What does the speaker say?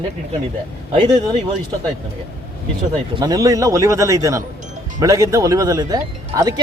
ಇಟ್ಕೊಂಡಿದ್ದೆ. 5 5 ಅಂದರೆ ಇವಾಗ ಇಷ್ಟೊತ್ತಾಯ್ತು ನನಗೆ, ಇಷ್ಟೊತ್ತಾಯ್ತು. ನಾನೆಲ್ಲೂ ಇಲ್ಲ, ಒಲಿವದಲ್ಲೇ ಇದ್ದೆ ನಾನು. ಬೆಳಗ್ಗಿಂದ ಒಲಿವದಲ್ಲಿದ್ದೆ. ಅದಕ್ಕೆ.